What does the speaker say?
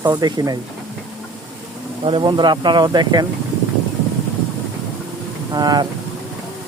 কোথাও দেখি নাই। তাহলে বন্ধুরা আপনারাও দেখেন। আর।